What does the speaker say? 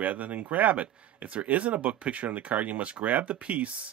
Rather than grab it. If there isn't a book picture on the card, you must grab the piece.